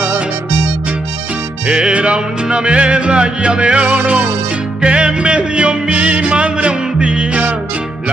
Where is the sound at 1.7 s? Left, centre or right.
Right.